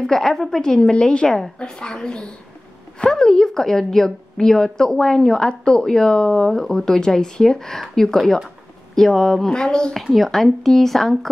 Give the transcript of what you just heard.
You've got everybody in Malaysia. We're family. Family, you've got your Tok Wan, your Atok, your, oh, Tok Jai is here. You've got your Mommy, your aunties, uncle.